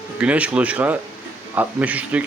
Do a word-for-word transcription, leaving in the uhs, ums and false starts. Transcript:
Güneş kuluçka altmış üçlük.